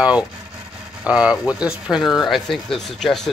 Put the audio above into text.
Now, with this printer, I think the suggested